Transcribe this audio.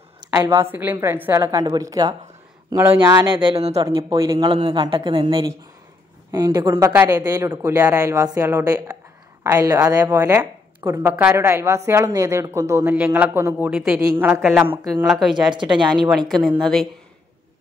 അയൽവാസികളെയും ഫ്രണ്ട്സുകളെ കണ്ടുപിടിക്കുക. നിങ്ങൾ ഞാൻ ഏതേലും ഒന്ന് തുടങ്ങിപ്പോയില്ല, നിങ്ങളൊന്ന് കണ്ടക്ക് നിന്നരി. എന്റെ കുടുംബക്കാരേതേലും എടുക്കൂല അയൽവാസികളോട്. അതേപോലെ കുടുംബക്കാരോട് അയൽവാസികളൊന്നും ഏതേ എടുക്കും തോന്നില്ല. നിങ്ങളൊക്കെ ഒന്ന് കൂടി തരി, നിങ്ങളൊക്കെ എല്ലാം നമുക്ക് നിങ്ങളൊക്കെ വിചാരിച്ചിട്ടാണ് ഞാൻ ഈ പണിക്ക് നിന്നത്.